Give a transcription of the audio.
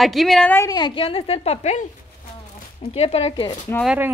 Aquí, mira, Dairin, aquí donde está el papel. Aquí es para que no agarren.